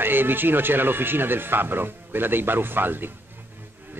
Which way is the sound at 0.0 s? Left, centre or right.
Right.